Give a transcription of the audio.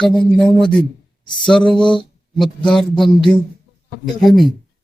क्रमांक 9 मधील सर्व मतदार बंधू भगिनी.